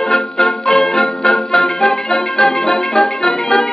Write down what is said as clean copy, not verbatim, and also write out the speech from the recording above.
(no speech)